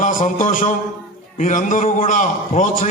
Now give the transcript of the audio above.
సంతోషం. మీరందరూ కూడా.